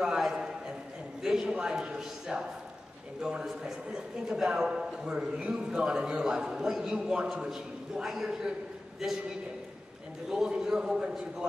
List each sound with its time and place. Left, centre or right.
0.0 s a sound: centre
1.5 s a man's voice: centre
10.3 s a man's voice: centre